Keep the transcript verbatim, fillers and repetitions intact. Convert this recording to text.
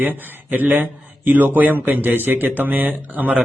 એટલે એ લોકો એમ કહીને જાય છે કે તમે અમારા.